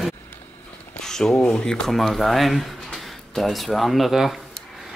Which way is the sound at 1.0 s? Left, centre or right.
Centre.